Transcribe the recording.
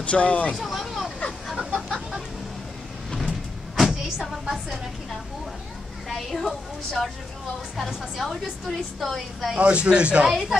Tchau. A gente tava passando aqui na rua, daí o Jorge viu os caras falaram assim, olha os turistões aí. Olha os turistões. Aí ele tá